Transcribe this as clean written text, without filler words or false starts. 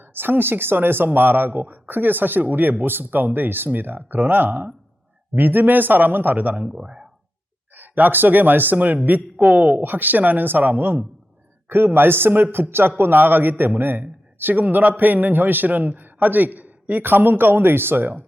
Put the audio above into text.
상식선에서 말하고, 그게 사실 우리의 모습 가운데 있습니다. 그러나 믿음의 사람은 다르다는 거예요. 약속의 말씀을 믿고 확신하는 사람은 그 말씀을 붙잡고 나아가기 때문에 지금 눈앞에 있는 현실은 아직 이 가뭄 가운데 있어요.